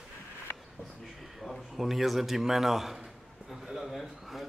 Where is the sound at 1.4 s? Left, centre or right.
Centre.